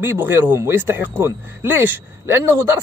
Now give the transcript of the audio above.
وغيرهم ويستحقون. ليش؟ لأنه درس.